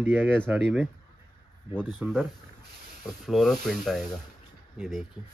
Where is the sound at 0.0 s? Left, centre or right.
Centre.